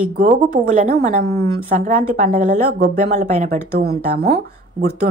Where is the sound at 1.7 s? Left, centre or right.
Right.